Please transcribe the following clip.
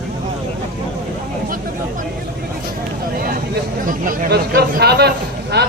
लष्कर 6 7.